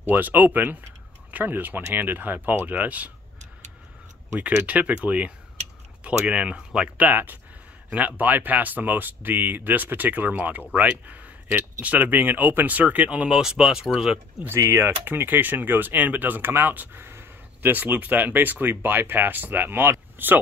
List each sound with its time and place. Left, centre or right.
0.0 s speech: right
4.4 s speech: centre
7.1 s speech: right; by 14.2 s centre
14.5 s speech: right